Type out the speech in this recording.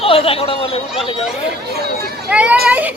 এই, এই, এই।